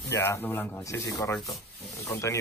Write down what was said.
Ya. Lo blanco aquí. Sí, correcto. El contenido.